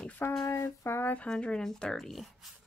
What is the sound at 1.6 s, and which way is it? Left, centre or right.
Speech, centre.